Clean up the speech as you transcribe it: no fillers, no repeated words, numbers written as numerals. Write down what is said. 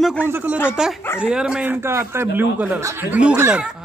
में कौन सा कलर होता है? रेयर में इनका आता है blue colour. Blue colour.